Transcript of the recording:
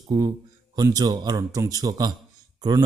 Honjo a rawn tawng chhuak a. Corona.